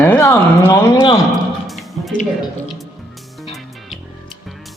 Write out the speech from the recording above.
Nom, nom, nom.